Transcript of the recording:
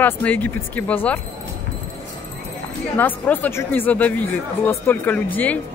Раз на египетский базар. Нас просто чуть не задавили. Было столько людей.